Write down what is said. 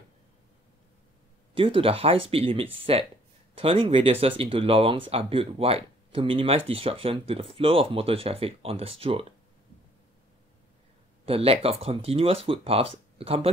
Due to the high speed limit set, turning radiuses into lorongs are built wide to minimize disruption to the flow of motor traffic on the road. The lack of continuous footpaths accompanied